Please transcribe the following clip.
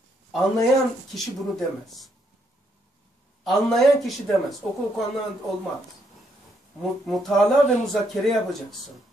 Anlayan kişi bunu demez. Anlayan kişi demez. Oku oku anlayan olmaz. Mutala ve muzakere yapacaksın.